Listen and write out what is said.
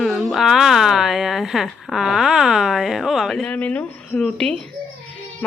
আয় আয়, হ্যাঁ আয়। ও বাবা, মেনু রুটি।